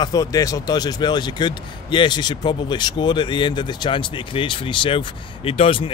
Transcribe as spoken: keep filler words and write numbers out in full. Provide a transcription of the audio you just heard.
I thought Dessers does as well as he could. Yes, he should probably score at the end of the chance that he creates for himself. He doesn't.